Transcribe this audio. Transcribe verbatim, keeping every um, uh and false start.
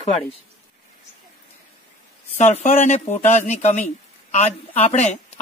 શીખવાડીશ. Sulphur અને પોટાશની કમી આપણે.